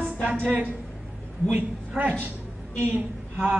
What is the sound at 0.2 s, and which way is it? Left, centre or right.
A woman's voice, right.